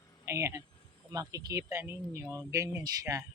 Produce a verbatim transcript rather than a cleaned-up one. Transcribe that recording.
Ayan. Kung makikita ninyo, ganyan siya.